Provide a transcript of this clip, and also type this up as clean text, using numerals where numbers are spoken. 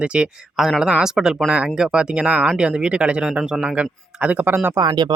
இருந்துச்சு. அதனால தான் ஹாஸ்பிட்டல் போனேன். அங்கே பார்த்தீங்கன்னா ஆண்டி வந்து வீட்டுக்கு அழைச்சிட்டு வந்துட்டேன்னு சொன்னாங்க. அதுக்கப்புறம் தான்ப்பா ஆண்டியை.